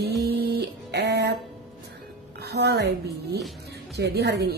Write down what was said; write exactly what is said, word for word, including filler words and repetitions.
Di at Holebi. Jadi harganya